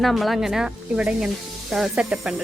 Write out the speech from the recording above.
നമ്മളങ്ങനെ ഇവിടെ ഇങ്ങനെ സെറ്റപ്പ് ഉണ്ട്.